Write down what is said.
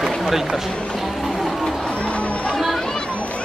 あれ行ったし。